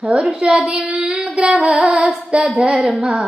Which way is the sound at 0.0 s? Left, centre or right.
Right.